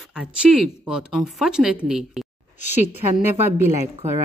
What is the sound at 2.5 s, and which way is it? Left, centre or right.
Speech, left.